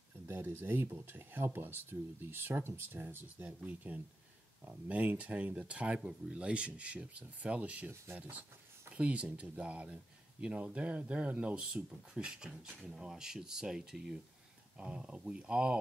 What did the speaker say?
that is able to help us through these circumstances, that we can maintain the type of relationships and fellowship that is pleasing to God. And there are no super Christians, I should say to you. We all